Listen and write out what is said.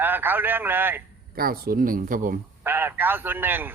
เออเข้าเรื่องเลย 901 ครับผม เออ901